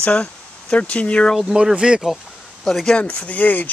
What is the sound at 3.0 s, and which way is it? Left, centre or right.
Speech, left.